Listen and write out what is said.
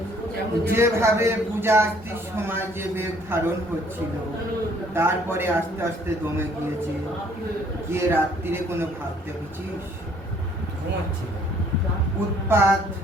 যেভাবে পূজা আরতির সময় যে বেগ ধারণ হচ্ছিল, তারপরে আস্তে আস্তে দমে গিয়েছে। গিয়ে রাত্রিরে কোনো ভাব দেখেছিস? ঘুমাচ্ছিল। উৎপাত।